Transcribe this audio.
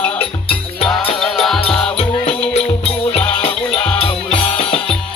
ลาลาลาฮู ฮูลาฮูลาฮูลา